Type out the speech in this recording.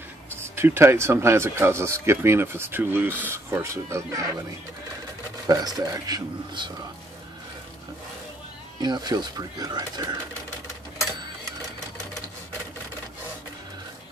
If it's too tight, sometimes it causes skipping. If it's too loose, of course, it doesn't have any fast action. So yeah, it feels pretty good right there.